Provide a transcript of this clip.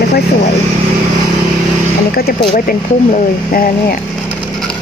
ไม่ค่อยสวย อันนี้ก็จะปลูกไว้เป็นพุ่มเลยนะคะเนี่ย